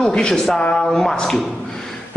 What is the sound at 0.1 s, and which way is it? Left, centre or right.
A man's voice, centre.